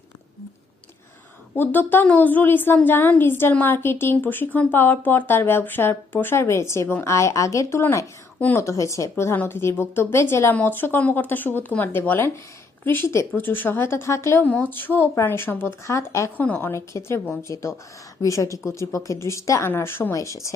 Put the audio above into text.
উদ্যোক্তা নজরুল ইসলাম জানান, digital marketing প্রশিক্ষণ পাওয়ার পর তার ব্যবসার প্রসার বেড়েছে এবং আয় আগের তুলনায় উন্নত হয়েছে। প্রধান অতিথির বক্তব্যে জেলা মৎস্য কর্মকর্তা সুবোধ কুমার দে বলেন, কৃষিতে প্রচুর সহায়তা থাকলেও মৎস্য ও প্রাণী সম্পদ খাত এখনও অনেক ক্ষেত্রে বঞ্চিত। বিষয়টি কর্তৃপক্ষের দৃষ্টিতে আনার সময় এসেছে।